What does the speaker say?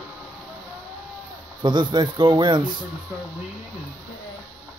So this next goal wins.